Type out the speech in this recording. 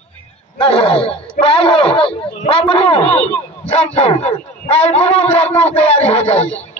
नहीं है तो आइए बबलू शंभू, बबलू शंभू तैयारी हो जाइए।